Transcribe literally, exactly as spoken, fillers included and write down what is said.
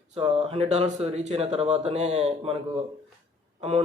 So hundred dollars reach అయిన తర్వాతనే మనకు అమౌంట్.